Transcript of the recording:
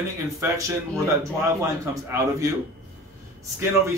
Any infection where that driveline comes out of you. Skin over